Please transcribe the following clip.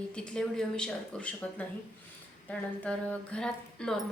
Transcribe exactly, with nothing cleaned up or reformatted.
तिथले व्हिडिओ मी शेअर करू शकत नाही. त्यानंतर घरात नॉर्मल.